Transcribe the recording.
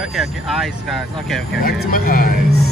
Okay, eyes, guys. Okay. Back to my eyes.